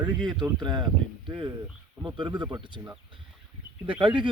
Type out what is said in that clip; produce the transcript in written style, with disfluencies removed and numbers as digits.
கழுகையை துரத்துறேன் அப்படின்ட்டு ரொம்ப பெருமிதப்பட்டுச்சுங்கண்ணா. இந்த கழுகு.